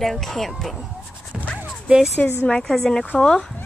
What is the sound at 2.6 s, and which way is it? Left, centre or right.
Speech, centre.